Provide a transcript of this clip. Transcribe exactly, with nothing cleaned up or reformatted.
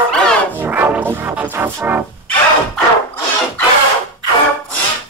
You already have a password.